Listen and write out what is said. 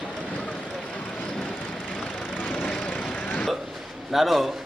ನಾನು.